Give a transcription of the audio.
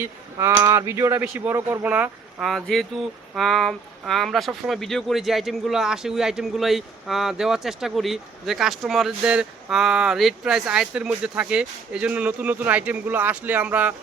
আর ভিডিওটা বেশি বড় করব না, যেহেতু আমরা সবসময় ভিডিও করি, যে আইটেমগুলো আসে ওই আইটেমগুলোই দেওয়ার চেষ্টা করি, যে কাস্টমারদের রেট প্রাইস আয়ত্তের মধ্যে থাকে। এই জন্য নতুন নতুন আইটেমগুলো আসলে আমরা।